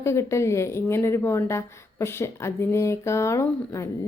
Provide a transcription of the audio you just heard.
കിട്ടില്ലേ ഇങ്ങനൊരു ബോണ്ട? പക്ഷെ അതിനേക്കാളും നല്ല.